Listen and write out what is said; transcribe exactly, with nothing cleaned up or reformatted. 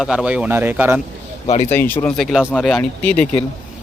कारवाई होणार आहे, कारण गाडीचा इन्शुरन्स देखील असणार आहे आणि ती देखील.